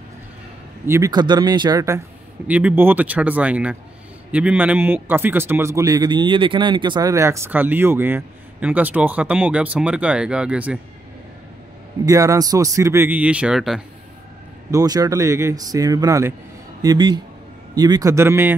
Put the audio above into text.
ये भी खद्दर में शर्ट है, ये भी बहुत अच्छा डिज़ाइन है। ये भी मैंने काफ़ी कस्टमर्स को लेके दी है। ये देखें ना, इनके सारे रैक्स खाली हो गए हैं, इनका स्टॉक ख़त्म हो गया, अब समर का आएगा आगे से। 1180 रुपये की ये शर्ट है। दो शर्ट लेके सेम ही बना ले। ये भी खद्दर में है।